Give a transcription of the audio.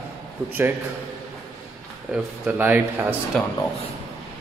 to check if the light has turned off.